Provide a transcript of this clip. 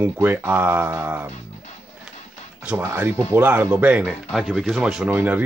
Comunque a ripopolarlo bene, anche perché insomma ci sono in arrivo.